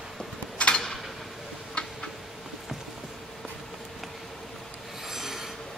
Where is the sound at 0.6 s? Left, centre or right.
Left.